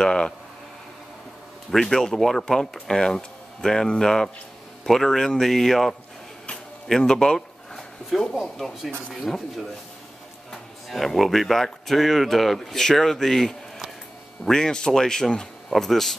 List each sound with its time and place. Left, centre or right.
0.0 s speech: left
1.7 s speech: centre
10.9 s speech: centre